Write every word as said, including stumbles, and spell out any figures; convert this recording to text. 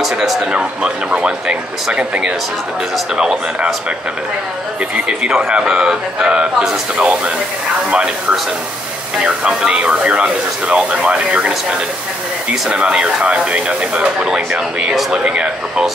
Say that's the num- number one thing. The second thing is is the business development aspect of it. If you if you don't have a, a business development minded person in your company, or if you're not business development minded, you're gonna spend a decent amount of your time doing nothing but whittling down leads, looking at proposals.